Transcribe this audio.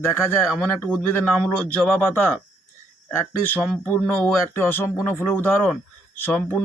দেখা যায় এমন একটা উদ্ভিদের নাম হলো জবা পাতা। একটি সম্পূর্ণ ও একটি অসম্পূর্ণ ফুলের উদাহরণ। সম্পূর্ণ।